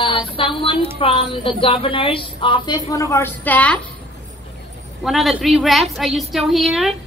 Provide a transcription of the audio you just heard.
Someone from the governor's office, one of our staff, one of the three reps, are you still here?